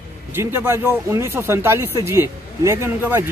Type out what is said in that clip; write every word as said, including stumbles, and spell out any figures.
जिनके पास जो उन्नीस सौ सैंतालीस से जिए, लेकिन उनके पास।